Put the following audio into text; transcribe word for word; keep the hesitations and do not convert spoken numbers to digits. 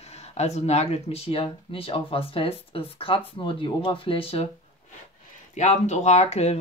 Also nagelt mich hier nicht auf was fest. Es kratzt nur die Oberfläche. Die Abendorakel.